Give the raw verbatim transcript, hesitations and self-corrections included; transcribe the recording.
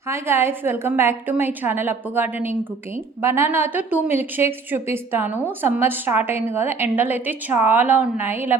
Hi guys, welcome back to my channel Appu gardening cooking. బనానాతో two milk shakes చూపిస్తాను. Summer start అయింది కదా, ఎండలు అయితే చాలా ఉన్నాయి. ఇలా.